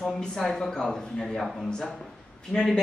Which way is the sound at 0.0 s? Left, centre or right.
Centre.